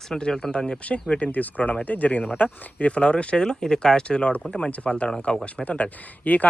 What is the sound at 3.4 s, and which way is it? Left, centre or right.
Speech, centre.